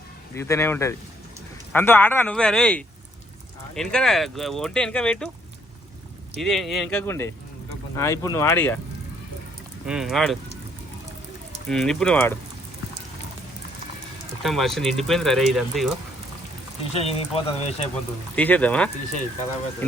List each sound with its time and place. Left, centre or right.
0.3 s speech: centre
6.4 s speech: centre
9.8 s speech: centre
11.7 s speech: centre
14.4 s speech: centre
16.9 s speech: centre
18.3 s speech: centre